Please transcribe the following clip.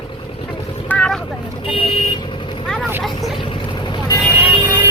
મારો. મારો.